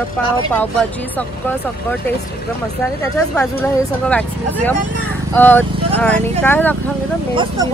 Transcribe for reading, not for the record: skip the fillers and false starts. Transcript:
पाव, पावभाजी, सगळं सगळं टेस्ट एकदम मस्त आहे. आणि त्याच्याच बाजूला हे सगळं वॅक्स म्युझियम. आणि काय दाखवलं?